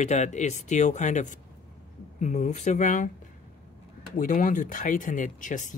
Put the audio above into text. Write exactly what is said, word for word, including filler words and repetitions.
That it still kind of moves around. We don't want to tighten it just